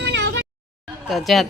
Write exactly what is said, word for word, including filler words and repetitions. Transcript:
તો જા.